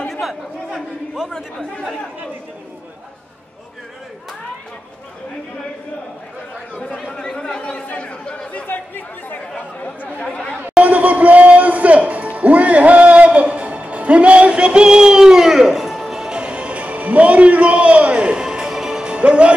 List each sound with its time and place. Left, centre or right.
0.1 s chatter: centre
6.8 s chatter: left
8.6 s chatter: left
10.2 s chatter: centre
10.8 s music: right